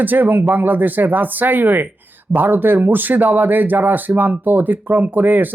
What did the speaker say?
এবং বাংলাদেশের রাজশাহী হয়ে ভারতের মুর্শিদাবাদে যারা সীমান্ত অতিক্রম করে।